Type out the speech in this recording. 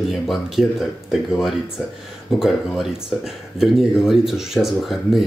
Банкета, так говорится. Ну, как говорится. Вернее, говорится, что сейчас выходные.